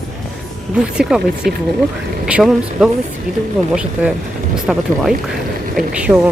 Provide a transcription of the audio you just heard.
Був цікавий цей влог. Якщо вам сподобалось відео, ви можете поставити лайк. А якщо